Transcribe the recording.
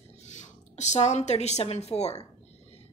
Psalm 37:4.